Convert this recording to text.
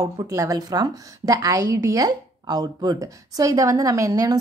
Output level from the ideal output. So இதை வந்து நம்ம என்னென்னு